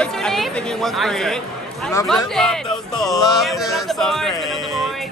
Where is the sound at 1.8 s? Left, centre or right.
Centre.